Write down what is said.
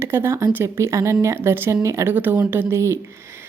కదా అని చెప్పి అనన్య దర్శన్ని అడుగుతూ ఉంటుంది.